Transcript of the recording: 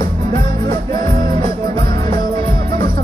Táncra kelnek a bányalak. Na most.